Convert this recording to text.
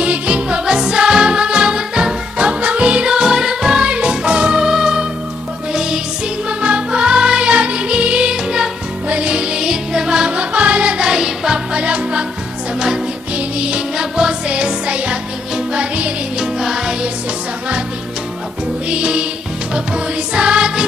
Higit pa ba sa mga mata ang Panginoon ang malikha? Maiksing mga payat inda, maliliit na mga palad ay ipapalakpak. Sa matitinig na boses ay ating iparirinig kay Jesus ang ating papuri. Papuri sa ating